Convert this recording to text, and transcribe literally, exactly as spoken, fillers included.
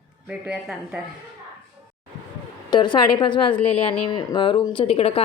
भेटूयात नंतर. तर साडेपाच वाजलेले आणि रूमचं तिकडं काम.